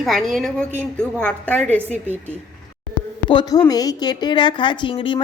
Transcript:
বানিয়ে নেব কিন্তু ভর্তার রেসিপিটি। প্রথমেই কেটে রাখা চিংড়ি।